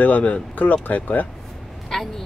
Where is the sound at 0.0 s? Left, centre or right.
Left.